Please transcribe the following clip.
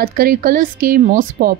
बात करें कलर्स के मोस्ट।